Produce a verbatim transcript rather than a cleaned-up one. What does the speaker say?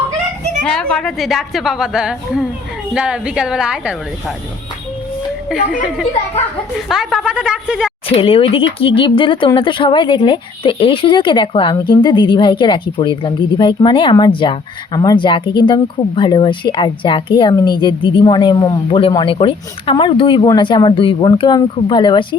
হ্যাঁ পাঠাচ্ছে, ডাকছে পাপাদা। দাঁড়া বিকালবেলা আয়, তারপরে খাওয়া দেবো। আয় পাপাদা ডাকছে, যা। ছেলে ওইদিকে কি গিফট দিল তোমরা তো সবাই দেখলে। তো এই সুযোগে দেখো আমি কিন্তু দিদিভাইকে রাখি পরিয়ে দিলাম। দিদিভাই মানে আমার যা, আমার যাকে কিন্তু আমি খুব ভালোবাসি, আর যাকে আমি নিজের দিদি মনে বলে মনে করি। আমার দুই বোন আছে, আমার দুই বোনকেও আমি খুব ভালোবাসি।